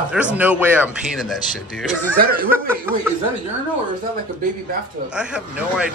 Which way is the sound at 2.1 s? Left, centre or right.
Right.